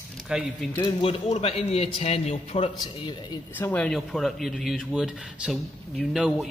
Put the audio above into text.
Okay, you've been doing wood all about in year 10. Your product, somewhere in your product you'd have used wood, so you know what